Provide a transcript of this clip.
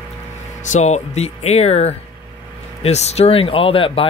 So the air is stirring all that